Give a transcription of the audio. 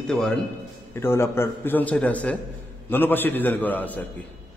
দেখতে পারেন, এটা হলো আপনার পিছন সাইডে আছে, দোনো পাশে ডিজাইন করা আছে আর কি।